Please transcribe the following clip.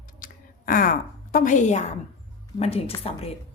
ต้องพยายามมันถึงจะสำเร็จ